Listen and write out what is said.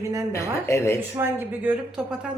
Sevinen de var. Evet. Düşman gibi görüp top atan.